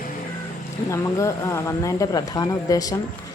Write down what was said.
നമുക്ക് വന്നതിന്റെ പ്രധാന ഉദ്ദേശം.